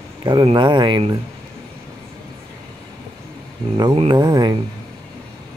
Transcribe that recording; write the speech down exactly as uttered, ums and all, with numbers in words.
Got a nine. No nine.